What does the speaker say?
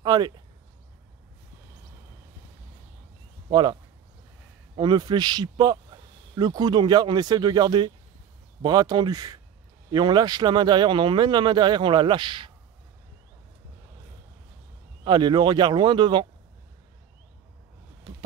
Allez. Voilà. On ne fléchit pas le coude, on essaie de garder bras tendu. Et on lâche la main derrière, on emmène la main derrière, on la lâche. Allez, le regard loin devant.